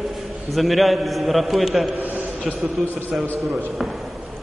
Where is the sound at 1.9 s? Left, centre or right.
Right.